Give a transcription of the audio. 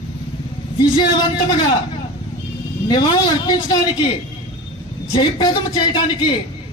విజయవంతముగా నివాళులు అర్పించడానికి, జయప్రదం చేయడానికి.